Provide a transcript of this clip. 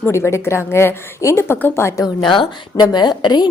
முடிவெடுக்கிறாங்க. இந்த பக்கம் பார்த்தோம்னா நம்ம